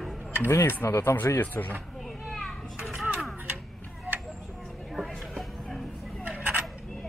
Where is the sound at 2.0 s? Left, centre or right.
Centre.